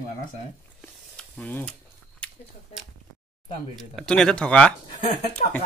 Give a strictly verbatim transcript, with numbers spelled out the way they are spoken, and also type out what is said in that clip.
Tuni ete thoka.